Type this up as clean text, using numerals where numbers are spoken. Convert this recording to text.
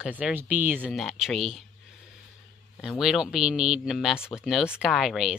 Because there's bees in that tree. And we don't be needing to mess with no Skyrays.